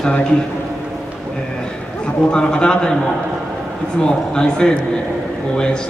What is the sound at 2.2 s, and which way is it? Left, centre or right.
A man's voice, centre.